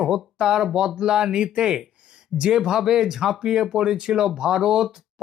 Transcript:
হত্যার বদলা নিতে যেভাবে ঝাঁপিয়ে পড়েছিল ভারত।